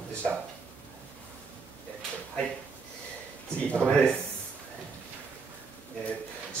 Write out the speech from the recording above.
でした。はい、次、まとめです。